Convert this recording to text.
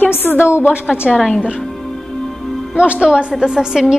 Sizda u boshqacha rangdir. Может, у вас это совсем не.